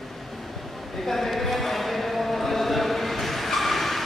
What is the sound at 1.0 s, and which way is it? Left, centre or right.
Clip-clop, centre.